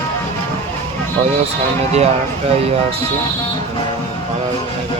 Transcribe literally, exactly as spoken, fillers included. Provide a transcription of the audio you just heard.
ওই দেখো সামনে দিয়ে আর একটা ইয়ে আসছে, পাড়ার মনে হয়।